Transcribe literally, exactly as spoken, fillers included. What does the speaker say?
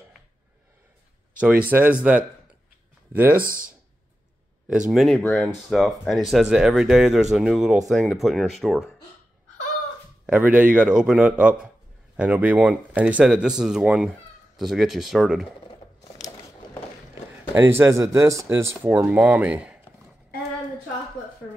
So he says that this is mini brand stuff, and he says that every day there's a new little thing to put in your store. Every day you gotta open it up, and it'll be one. And he said that this is one this will get you started. And he says that this is for mommy. And then the chocolate for me.